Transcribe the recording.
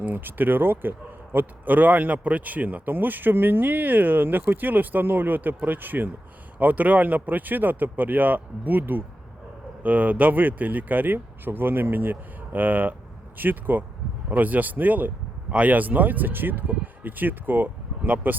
4 роки. От реальна причина. Тому що мені не хотіли встановлювати причину. А от реальна причина тепер я буду давити лікарів, щоб вони мені чітко роз'яснили. А я знаю це чітко і чітко написали.